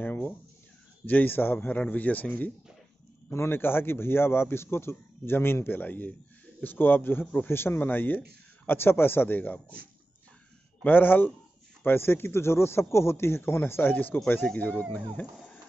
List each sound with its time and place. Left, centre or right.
0.0 s a sound: left
1.0 s a man's voice: left
10.8 s a man's voice: left